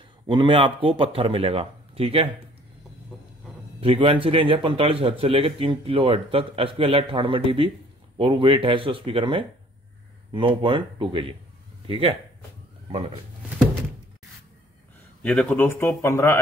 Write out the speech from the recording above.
उनमें आपको पत्थर मिलेगा, ठीक है। फ्रीक्वेंसी रेंज है 45 हर्ट्ज से लेकर 3 किलो हर्ट्ज तक। SPL है 98 dB और वेट है इस स्पीकर में 9.2 kg, ठीक है। बंद कर। ये देखो दोस्तों, 15।